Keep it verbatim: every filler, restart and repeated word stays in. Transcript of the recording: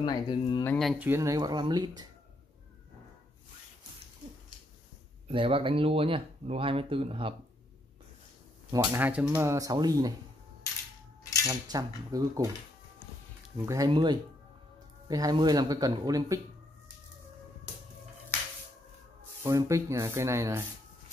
Này thì nhanh nhanh chuyến đấy bác năm lít. Để bác đánh lua nhá, lua hai mươi tư là hợp. Ngọn hai chấm sáu ly này, năm trăm. Cái cuối cùng cái hai mươi, cái hai mươi là cái cần của Olympic. Olympic là cây này này.